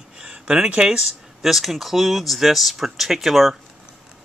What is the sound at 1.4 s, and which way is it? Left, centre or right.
Speech, centre.